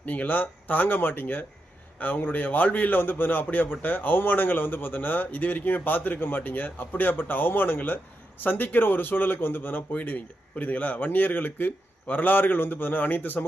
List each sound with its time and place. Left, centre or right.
0.0 s a man's voice: left
9.9 s a man's voice: left